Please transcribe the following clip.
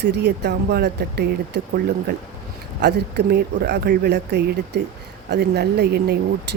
சிறிய தாம்பாளத்தட்டை எடுத்துக் கொள்ளுங்கள். அதற்கு மேல் ஒரு அகல் விளக்கை எடுத்து அதில் நல்ல எண்ணெய் ஊற்றி.